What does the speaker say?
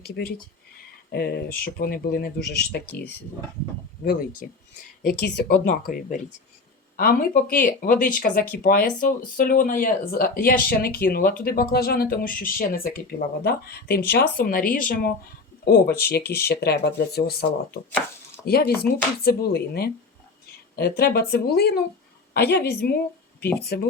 Беріть, щоб вони були не дуже ж такі великі. Якісь однакові беріть. А ми, поки водичка закипає сольона, я ще не кинула туди баклажани, тому що ще не закипіла вода. Тим часом наріжемо овочі, які ще треба для цього салату. Я візьму пів цибулини. Треба цибулину, а я візьму пів цибулини.